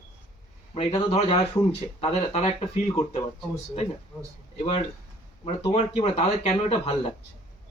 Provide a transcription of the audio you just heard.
মানে এটা তো ধরো যারা শুনছে তারা একটা ফিল করতে পারছে, তাই না? অবশ্যই। এবার মানে তোমার কি মানে তাদের কেন এটা ভাল লাগছে?